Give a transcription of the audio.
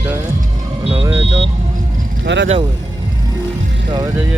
અને હવે તો ખરા જવું તો હવે જઈએ.